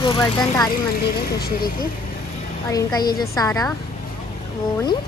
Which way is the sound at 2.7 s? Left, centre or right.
Centre.